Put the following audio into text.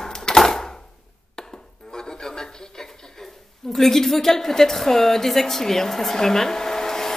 Mode automatique activé. Donc le guide vocal peut être désactivé, hein, ça c'est pas mal.